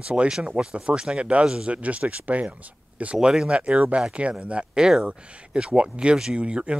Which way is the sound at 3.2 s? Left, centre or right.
Centre.